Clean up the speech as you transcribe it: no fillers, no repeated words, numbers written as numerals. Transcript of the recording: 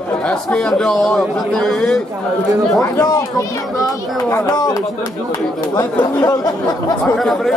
Hezky, Jardo, dobře ty. Pojď, kopnu tam, ty vole. Jardo, to je první velký. Bacha na.